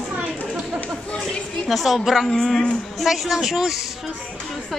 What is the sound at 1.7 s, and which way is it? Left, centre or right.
Speech, centre.